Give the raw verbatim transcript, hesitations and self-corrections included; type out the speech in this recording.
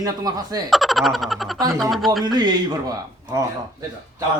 না তোমার কাছে? হ্যাঁ হ্যাঁ হ্যাঁ। তাহলে তো আমার বউ আমি লই এই পারবা। হ্যাঁ হ্যাঁ। যাও।